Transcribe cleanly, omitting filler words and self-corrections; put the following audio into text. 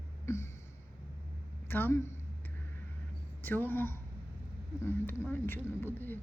Там цього. Думаю, нічого не буде.